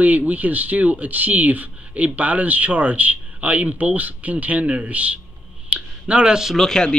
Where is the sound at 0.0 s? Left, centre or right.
Right.